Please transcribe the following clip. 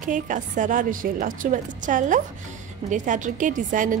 ኬክ አሰራር ይዤላችሁ መጥቻለሁ። እንዴት አድርጌ ዲዛይን